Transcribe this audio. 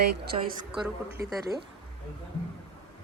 एक चॉईस करू कुठली तरी.